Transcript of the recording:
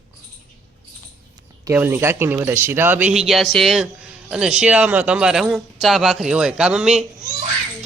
કેવલની કાકીને બધા શિરાવા બેસી ગયા છે અને શિરાવામાં તમારે હું ચા ભાખરી હોય કા મમ્મી?